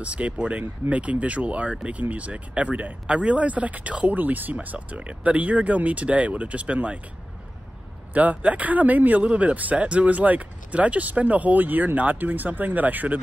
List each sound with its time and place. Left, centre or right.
0.0 s speech: right
4.6 s speech: right
8.1 s speech: right